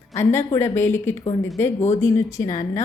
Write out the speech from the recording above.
ಅನ್ನ ಕೂಡ ಬೇಯಲಿಕ್ಕೆ ಇಟ್ಕೊಂಡಿದ್ದೆ, ಗೋಧಿ ನುಚ್ಚಿನ ಅನ್ನ.